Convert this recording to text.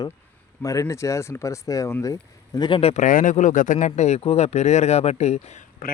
మరిన్ని చేయాల్సిన పరిస్థితి ఉంది. ఎందుకంటే ప్రయాణికులు గతం కంటే ఎక్కువగా పెరిగారు కాబట్టి.